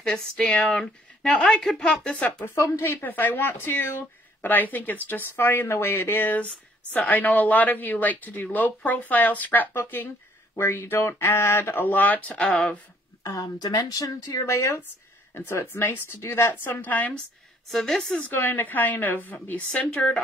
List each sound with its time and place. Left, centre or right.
0.0 s speech: centre
2.5 s speech: left
2.8 s speech: left
13.2 s speech: left
15.3 s speech: left
17.6 s speech: centre
18.3 s speech: left